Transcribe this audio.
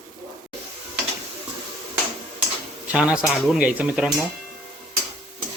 छान असं हलवून घ्यायचं मित्रांनो.